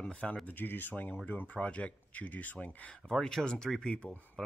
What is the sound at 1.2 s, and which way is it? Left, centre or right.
Speech, left.